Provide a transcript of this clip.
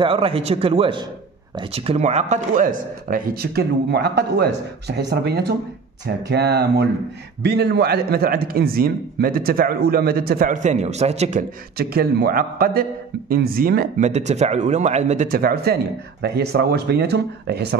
راح يتشكل واش؟ راح يتشكل معقد OS، راح يتشكل معقد OS. واش راح يصير بيناتهم؟ تكامل بين مثلا عندك انزيم مادة التفاعل الأولى مادة التفاعل الثانية، واش راح يتشكل؟ تشكل معقد انزيم مادة التفاعل الأولى مع مادة التفاعل الثانية، راح يصرى واش بيناتهم؟ راح يصرى.